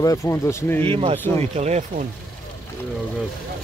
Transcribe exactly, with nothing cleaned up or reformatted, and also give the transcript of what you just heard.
Telefon da snimimo. Ima tu i telefon. Evo ga.